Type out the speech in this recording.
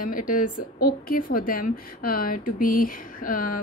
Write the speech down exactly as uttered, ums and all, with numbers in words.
It is okay for them uh, to be uh,